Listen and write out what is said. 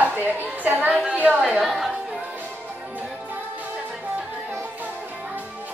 같아요. 있잖아, 귀여워요.